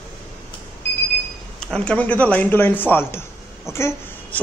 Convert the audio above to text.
And coming to the line to line fault. Okay, so